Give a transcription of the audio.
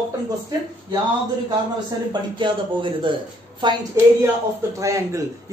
Important question, യാതൊരു കാരണവശാലും പഠിക്കാതെ പോകരുത്. Find area of the triangle.